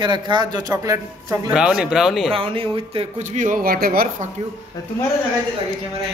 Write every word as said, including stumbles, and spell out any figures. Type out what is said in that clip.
रखा जो chocolate chocolate brownie brownie brownie with कुछ भी हो, what ever, fuck you. तुम्हारे जगह लगे कैमरा।